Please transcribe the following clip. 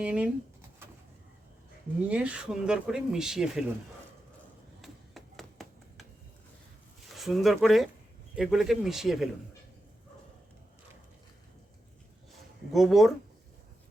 নিয়ে নিন, নিয়ে সুন্দর করে মিশিয়ে ফেলুন। সুন্দর করে এগুলোকে মিশিয়ে ফেলুন। গোবর।